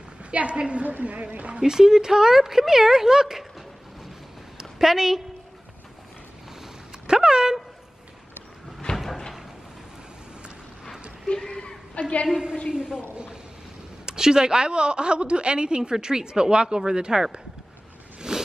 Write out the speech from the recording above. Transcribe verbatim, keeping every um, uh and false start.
Yeah, Penny's looking at it right now. You see the tarp? Come here, look. Penny. Come on. Again, with pushing the bowl. She's like, I will, I will do anything for treats, but walk over the tarp.